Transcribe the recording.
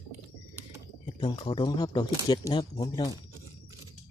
เห็ดเพิงเขาดงครับดอกที่7นะครับผมพี่น้อง